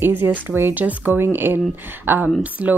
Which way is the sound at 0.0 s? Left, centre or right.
Right.